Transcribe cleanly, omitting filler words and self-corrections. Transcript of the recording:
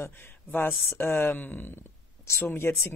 Was zum jetzigen